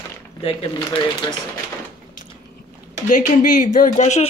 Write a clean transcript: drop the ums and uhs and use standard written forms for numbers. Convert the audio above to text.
They can be very aggressive. They can be very aggressive.